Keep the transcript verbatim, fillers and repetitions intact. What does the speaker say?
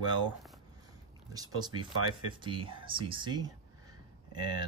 Well, they're supposed to be five fifty C C, and